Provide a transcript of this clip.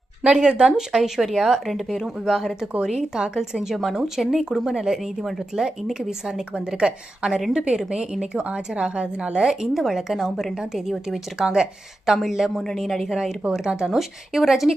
நடிகர் தனுஷ் ஐஸ்வர்யா ரெண்டு பேரும் விவாகரத்து கோரி தாக்கல் செஞ்ச மனு சென்னை குடும்ப நல நீதிமன்றத்தில் இன்னைக்கு விசாரணைக்கு வந்திருக்கு. ஆனா ரெண்டு பேருமே இன்னைக்கும் ஆஜராகாதனால இந்த வழக்கை நவம்பர் 2ஆம் தேதி ஒத்தி வச்சிருக்காங்க. தமிழ்ல முன்னணி நடிகராக இருப்பவர் தான் தனுஷ். இவர் ரஜினி.